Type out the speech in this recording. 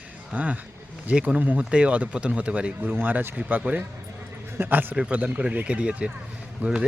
হ্যাঁ, যে কোনো মুহূর্তেই অধঃপতন হতে পারি। গুরু মহারাজ কৃপা করে আশ্রয় প্রদান করে রেখে দিয়েছে গুরুদেব।